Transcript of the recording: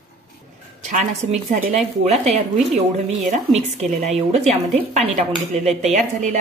छान असं मिक्स झालेलं आहे, गोळा तयार होईल एवढं मी याला मिक्स केलेलं आहे. एवढंच यामध्ये पाणी टाकून घेतलेलं आहे. तयार झालेलं.